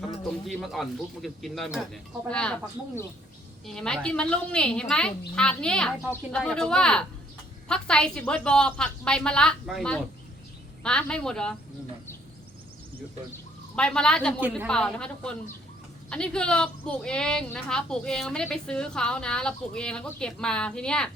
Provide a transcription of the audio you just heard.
ตรงที่มันอ่อนปุ๊บมันก็กินได้หมดเนี่ย พอไปได้กับผักบุ้งอยู่ นี่เห็นไหมกินมันลุงนี่เห็นไหมถาดเนี่ย ไม่พอกินได้ เรามาดูว่าผักไซสิเบิร์ดบอผักใบมะระ ไม่หมด ฮะไม่หมดเหรอ ไม่หมดหยุดเลย ใบมะระจะหมดหรือเปล่านะคะ ทุกคน อันนี้คือเราปลูกเองนะคะ ปลูกเองเราไม่ได้ไปซื้อเขานะ เราปลูกเองแล้วก็เก็บมาทีเนี้ย